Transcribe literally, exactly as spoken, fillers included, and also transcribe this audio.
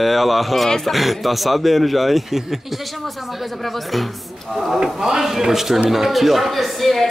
É, olha lá, tá, tá sabendo já, hein? Gente, deixa eu mostrar uma coisa pra vocês. Vou terminar aqui, ó.